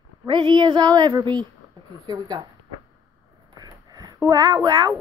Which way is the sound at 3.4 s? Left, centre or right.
Centre.